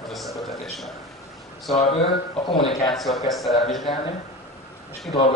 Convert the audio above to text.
Az összekötetésnek. Szóval ő a kommunikációt kezdte el vizsgálni, és kidolgozott.